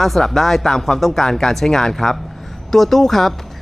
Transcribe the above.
ารถสลับได้ตามความต้องการการใช้งานครับ ตัวตู้ครับ